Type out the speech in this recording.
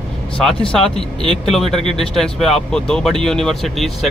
साथ ही साथ 1 किलोमीटर की डिस्टेंस पे आपको दो बड़ी यूनिवर्सिटीज,